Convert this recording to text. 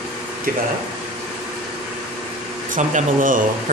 Give up. Comment down below.